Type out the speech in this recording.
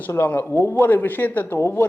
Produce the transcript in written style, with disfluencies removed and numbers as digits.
சொல்லுவாங்க. ஒவ்வொரு விஷயத்தை ஒவ்வொரு